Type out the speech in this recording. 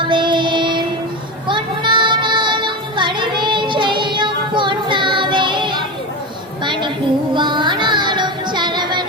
பொன்னானாலும் வடிவேல் செய்யும் பொன்னாவேன், பனி பூவானாலும் சரவண.